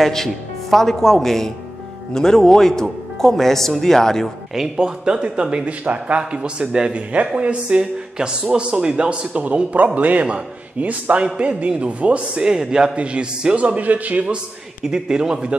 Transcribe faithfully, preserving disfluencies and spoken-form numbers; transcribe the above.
Sete. Fale com alguém. Número oito. Comece um diário. É importante também destacar que você deve reconhecer que a sua solidão se tornou um problema e está impedindo você de atingir seus objetivos e de ter uma vida